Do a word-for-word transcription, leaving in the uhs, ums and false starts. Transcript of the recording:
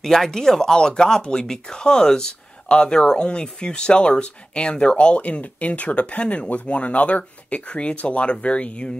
The idea of oligopoly, because uh, there are only few sellers and they're all in interdependent with one another, it creates a lot of very unique